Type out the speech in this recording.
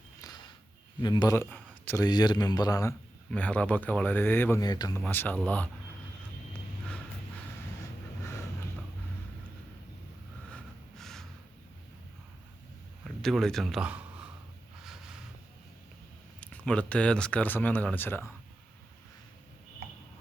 Member ചെറിയൊരു മെമ്പറാണ്. മെഹ്റാബൊക്കെ വളരെ ഭംഗിയായിട്ടുണ്ട് മാഷാ അല്ലാ. അടിപൊളിയായിട്ടുണ്ട് കേട്ടോ. ഇവിടുത്തെ നിസ്കാര സമയം ഒന്ന് കാണിച്ചു തരാം.